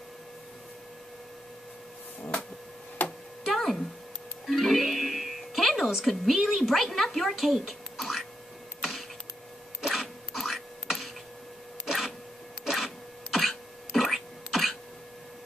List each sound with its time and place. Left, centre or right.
3.0 s a sound: left
3.4 s music: centre
6.0 s speech: centre
9.8 s printer: centre
12.6 s throat clearing: centre